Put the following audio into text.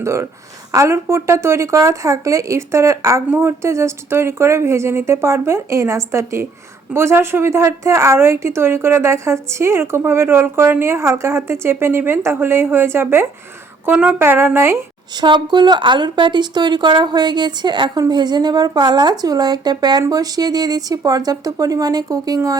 আলুর পুরটা তৈরি করা থাকলে ইফতারের আগ মুহূর্তে জাস্ট তৈরি করে ভেজে নিতে পারবেন এই নাস্তাটি। বোঝার সুবিধার্থে আরও একটি তৈরি করে দেখাচ্ছি। এরকমভাবে রোল করে নিয়ে হালকা হাতে চেপে নেবেন, তাহলেই হয়ে যাবে, কোনো প্যারা নাই। সবগুলো আলুর প্যাটিস তৈরি করা হয়ে গেছে। এখন ভেজে নেবার পালা। চুলায় একটা প্যান বসিয়ে দিয়ে দিচ্ছি পর্যাপ্ত পরিমাণে কুকিং অয়েল।